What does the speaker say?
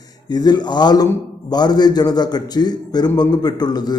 இதில் ஆளும் பாரதிய ஜனதா கட்சி பெரும்பங்கு பெற்றுள்ளது.